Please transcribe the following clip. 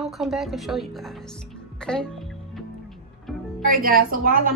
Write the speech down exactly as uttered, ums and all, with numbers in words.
I'll come back and show you guys, okay? All right, guys, so while I'm